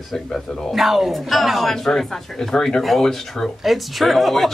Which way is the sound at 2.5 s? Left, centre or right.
Centre.